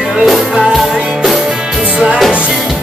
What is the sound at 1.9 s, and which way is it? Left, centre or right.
Music, right.